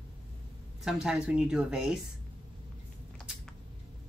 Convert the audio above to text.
Sometimes when you do a vase,